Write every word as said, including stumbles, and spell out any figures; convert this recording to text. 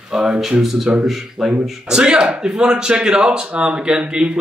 I choose the Turkish language. So yeah, if you want to check it out, um, again, gameplay.